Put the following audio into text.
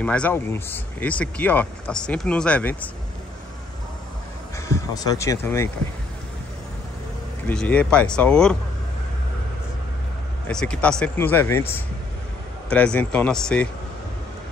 Mais alguns. Esse aqui, ó, tá sempre nos eventos. Ó o Celtinha também, pai. Aquele jeito, pai, só ouro. Esse aqui tá sempre nos eventos. 300 C.